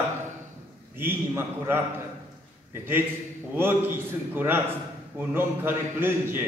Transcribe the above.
Inima curată. Vedeți, ochii sunt curați, un om care plânge.